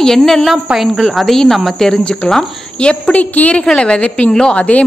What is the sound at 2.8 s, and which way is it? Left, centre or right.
Speech, left.